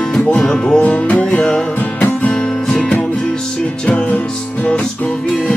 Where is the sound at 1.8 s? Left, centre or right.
Left.